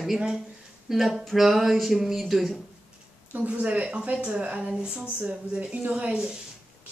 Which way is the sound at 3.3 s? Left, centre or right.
Right.